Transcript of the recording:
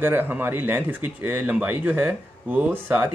अगर हमारी लेंथ, इसकी लंबाई जो है वो 7।